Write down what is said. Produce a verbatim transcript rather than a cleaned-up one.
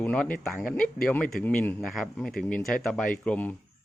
น็อตนี่ต่างกันนิดเดียวไม่ถึงมิลนะครับ ไม่ถึงมิลใช้ตะไบกลม